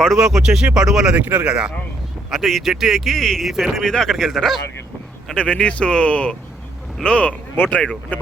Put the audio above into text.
పడువాకు వచ్చేసి పడువాలో అది ఎక్కినారు కదా, అంటే ఈ జెట్టి ఎక్కి ఈ ఫెర్రీ మీద అక్కడికి వెళ్తారా? అంటే వెనీస్ లో బోట్ రైడ్ అంటే.